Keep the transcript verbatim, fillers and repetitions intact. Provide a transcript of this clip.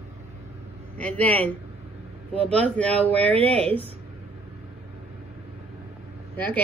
And then we'll both know where it is. Okay.